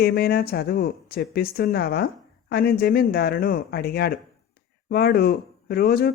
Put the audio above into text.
ఏమైనా చదువు చెప్పిస్తున్నావా అని జమీందారును అడిగాడు. వాడు రోజు.